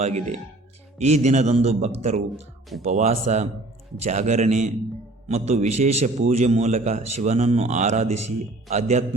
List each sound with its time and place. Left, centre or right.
0.0 s a man's voice: right
2.3 s speech: centre
2.8 s a man's voice: right